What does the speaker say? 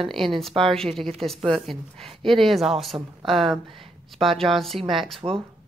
And inspires you to get this book, and it is awesome. It's by John C. Maxwell.